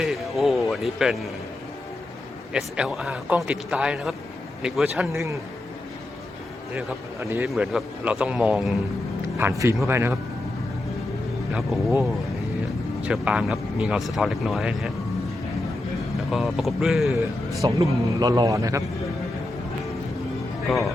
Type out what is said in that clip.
โอ้อันนี้เป็น SLR กล้องติดตายนะครับอีกเวอร์ชันหนึ่ง นี่ครับ อันนี้เหมือนกับเราต้องมองผ่านฟิล์มเข้าไปนะครับ นะครับ โอ้นี่เฌอปรางครับ มีเงาสะท้อนเล็กน้อยนะฮะ แล้วก็ประกบด้วยสองหนุ่มหล่อๆนะครับ ก็